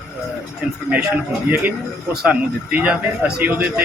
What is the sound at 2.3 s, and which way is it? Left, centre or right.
Speech, centre.